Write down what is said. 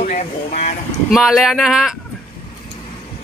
มาแล้วนะฮะ